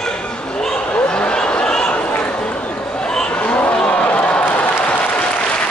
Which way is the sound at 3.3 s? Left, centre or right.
Left.